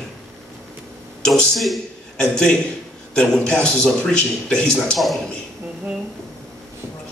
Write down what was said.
Don't sit and think that when pastors are preaching that he's not talking to me. Mm-hmm.